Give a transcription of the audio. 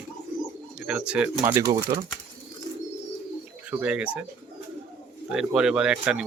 এটা হচ্ছে মাদি কবুতর, শুকিয়ে গেছে। তো এরপর এবার একটা নিব।